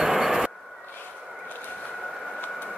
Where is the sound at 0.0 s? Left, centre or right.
Centre.